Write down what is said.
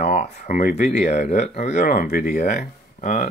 Knife, and we videoed it. We got it on video.